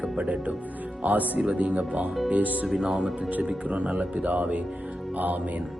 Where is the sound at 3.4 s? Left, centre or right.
Right.